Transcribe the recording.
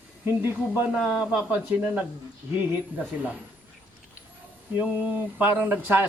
Hindi ko ba napapansin na naghihit na sila? Yung parang.